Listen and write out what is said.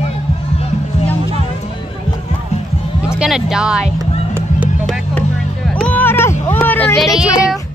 Young child. It's gonna die. Go back over and do it. Order, order The video.